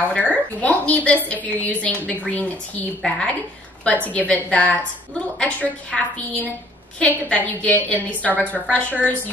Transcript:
You won't need this if you're using the green tea bag, but to give it that little extra caffeine kick that you get in the Starbucks Refreshers, you